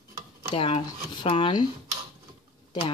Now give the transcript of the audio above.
Down, front, down.